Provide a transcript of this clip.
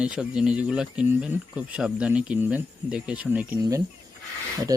এইসব জিনিসগুলো কিনবেন খুব সাবধানে কিনবেন, দেখে শুনে কিনবেন। এটা।